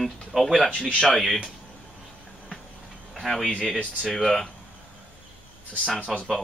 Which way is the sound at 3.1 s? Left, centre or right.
Centre.